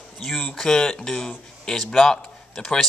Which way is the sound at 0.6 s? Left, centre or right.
Centre.